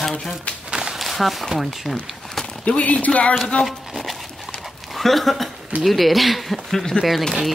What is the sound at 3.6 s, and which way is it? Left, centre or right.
Dog, centre.